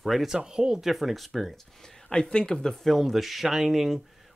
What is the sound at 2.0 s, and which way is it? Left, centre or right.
Speech, centre.